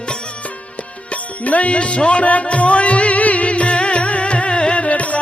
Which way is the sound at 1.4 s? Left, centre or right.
Left.